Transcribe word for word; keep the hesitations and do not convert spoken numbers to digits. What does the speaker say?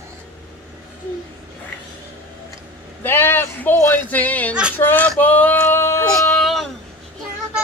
That boy's in trouble.